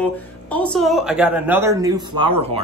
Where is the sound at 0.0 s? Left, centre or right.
Centre.